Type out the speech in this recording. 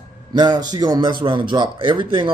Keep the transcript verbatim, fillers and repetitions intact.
Now she gonna mess around and drop everything.